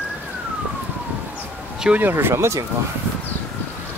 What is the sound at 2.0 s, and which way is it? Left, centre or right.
Speech, right.